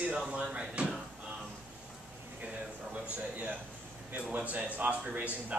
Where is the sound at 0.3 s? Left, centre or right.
Centre.